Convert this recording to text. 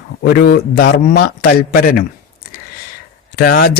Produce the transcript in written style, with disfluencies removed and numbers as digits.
ഒരു ധർമ്മ തൽപരനും.